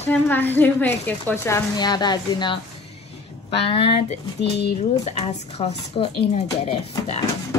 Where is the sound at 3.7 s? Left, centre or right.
Centre.